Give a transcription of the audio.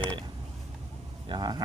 เดี๋ยวหา